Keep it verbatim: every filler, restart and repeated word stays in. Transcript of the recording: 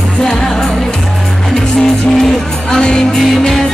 Verteld. En ik zit hier alleen weer met.